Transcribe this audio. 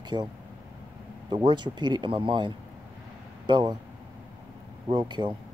Kill. The words repeated in my mind. Bella. Roadkill.